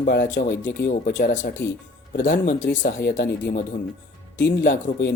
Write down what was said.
बाळाच्या वैद्यकीय उपचारासाठी प्रधानमंत्री सहाय्यता निधीमधून 3 लाख रुपये.